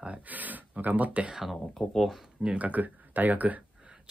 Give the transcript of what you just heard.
はい。頑張って、高校入学、大学、